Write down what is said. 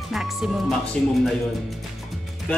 Maximum. Maximum na yon.